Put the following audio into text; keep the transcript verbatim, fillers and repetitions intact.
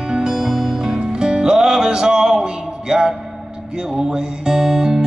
Love is all we've got to give away.